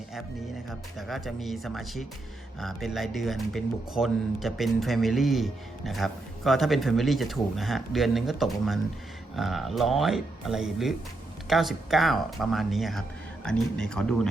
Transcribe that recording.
แอปนี้นะครับ แต่ก็จะมีสมาชิกเป็นรายเดือนเป็นบุคคลจะเป็น Family นะครับ ก็ถ้าเป็น Family จะถูกนะฮะ เดือนหนึ่งก็ตกประมาณ100อะไรหรือ 99 ประมาณนี้ครับ อันนี้ในขอดูหน่อย